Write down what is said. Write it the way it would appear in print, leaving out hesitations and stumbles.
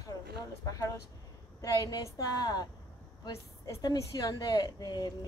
¿No? Los pájaros traen esta misión de